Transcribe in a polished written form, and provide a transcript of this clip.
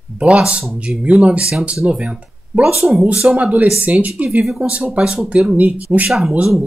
Blossom, de 1990. Blossom Russo é uma adolescente e vive com seu pai solteiro Nick, um charmoso